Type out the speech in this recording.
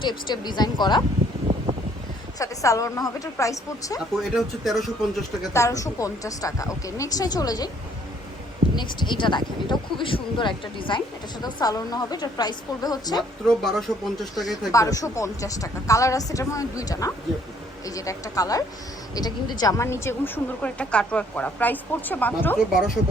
Step step design করা, সাথে সালোয়ার হবে। এটার প্রাইস পড়ছে? আপু, এটা হচ্ছে 1350 টাকা। 1350 টাকা। ওকে, নেক্সটে চলে যাই। নেক্সট এইটা দেখেন, এটাও খুবই সুন্দর একটা ডিজাইন, এটার সাথেও সালোয়ার হবে। এটার প্রাইস পড়বে হচ্ছে মাত্র 1250 টাকায় থাকবে। 1250 টাকা। কালার আছে এটার মনে হয় দুইটা না? জি আপু। এই যেটা একটা কালার, এটা কিন্তু জামার নিচে এরকম সুন্দর করে একটা কাটওয়ার্ক করা। প্রাইস পড়ছে মাত্র মাত্র 1200।